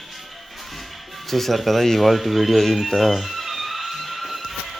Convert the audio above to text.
చూశారు కదా ఇవాళ వీడియో ఇంత.